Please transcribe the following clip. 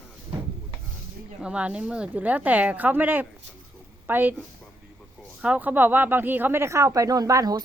เมื่อวานนี้มืดอยู่แล้วแต่เขาไม่ได้ ไป เขาบอกว่าบางทีเขาไม่ได้เข้าไปโน่นบ้านโห